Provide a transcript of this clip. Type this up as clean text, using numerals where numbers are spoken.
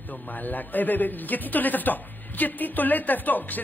Το μαλάκα. Γιατί το λέτε αυτό; Γιατί το λέτε αυτό;